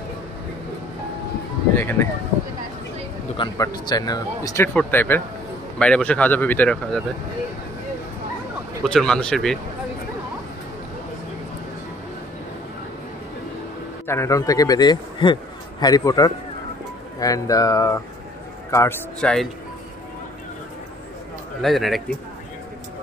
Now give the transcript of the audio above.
এখানে দোকানপাট, China street food টাইপের, বাইরে বসে খাওয়া যাবে, ভিতরে খাওয়া যাবে। প্রচুর মানুষের ভিড়। চায়না টাউন থেকে বেরিয়ে Harry Potter and Cursed Child, জানি এটা কি।